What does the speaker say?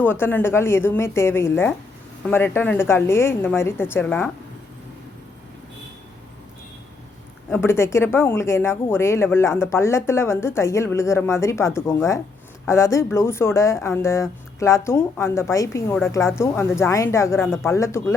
ஒத்த நண்டு கால் எதுவுமே தேவையில்லை. நம்ம ரெட்டை நண்டு கால்லையே இந்த மாதிரி தைச்சிடலாம். இப்படி தைக்கிறப்ப உங்களுக்கு என்னாகும், ஒரே லெவலில் அந்த பள்ளத்தில் வந்து தையல் விழுகிற மாதிரி பார்த்துக்கோங்க. அதாவது ப்ளவுஸோட அந்த கிளாத்தும் அந்த பைப்பிங்கோட கிளாத்தும் அந்த ஜாயிண்ட் ஆகுற அந்த பள்ளத்துக்குள்ளே.